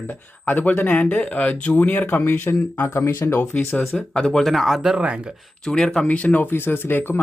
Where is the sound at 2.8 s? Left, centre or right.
Left.